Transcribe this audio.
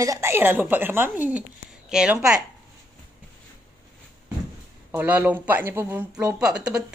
Tak payahlah lompat kat mami. Okey, lompat. Allah, lompatnya pun lompat betul-betul.